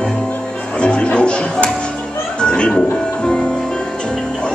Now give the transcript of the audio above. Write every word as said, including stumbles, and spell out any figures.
And it is no secret anymore.